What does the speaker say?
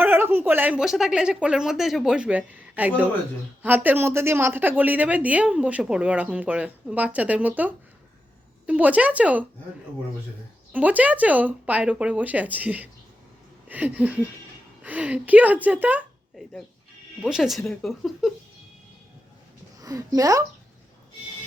ওরকম কোলে আমি বসে থাকলে এসে কোলের মধ্যে এসে বসবে একদম, হাতের মধ্যে দিয়ে মাথাটা গলিয়ে দেবে, দিয়ে বসে পড়বে ওরকম করে বাচ্চাদের মতো। তুমি বসে আছো? বসে আছো? পায়ের ওপরে বসে আছি। কি হচ্ছে তা? এই দেখো বসেছে, দেখো ম্যাও।